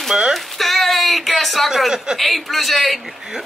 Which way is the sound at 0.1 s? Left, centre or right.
Centre.